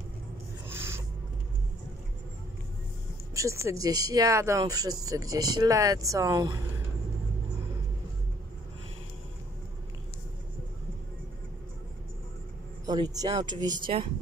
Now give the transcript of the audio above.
Wszyscy gdzieś jadą, wszyscy gdzieś lecą. Policja oczywiście.